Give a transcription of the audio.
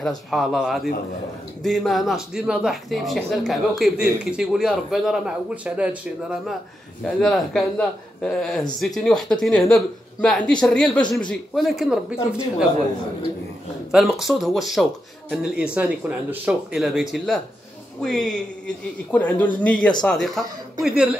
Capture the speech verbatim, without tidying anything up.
سبحان الله العظيم، ديما ناش ديما ضحك، تيمشي حدا الكعبة وكيبدا يبكي، تيقول يا ربي أنا راه ما عولتش على هذا الشيء، أنا راه ما يعني راه كان هزيتيني وحطيتيني هنا ما عنديش الريال باش نمشي، ولكن ربي تيفتح الأبواب. فالمقصود هو الشوق، ان الإنسان يكون عنده الشوق إلى بيت الله ويكون عنده النية صادقة ويدير.